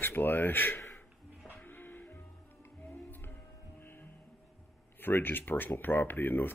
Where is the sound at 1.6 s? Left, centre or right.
Left.